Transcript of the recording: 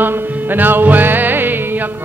And away.